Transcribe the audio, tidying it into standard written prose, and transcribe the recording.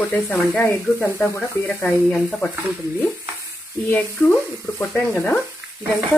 కొట్టేసామంటే ఆ ఎగ్గుకి అంతా కూడా బీరకాయ అంతా పట్టుకుంటుంది. ఈ ఎగ్ ఇప్పుడు కొట్టాం కదా, ఇదంతా.